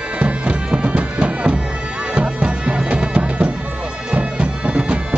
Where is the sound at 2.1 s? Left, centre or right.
Right.